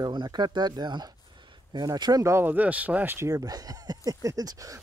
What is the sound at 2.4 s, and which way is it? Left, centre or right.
Speech, right.